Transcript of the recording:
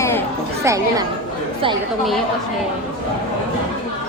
แสงอยู่ไหน แสงอยู่ตรงนี้ โอเค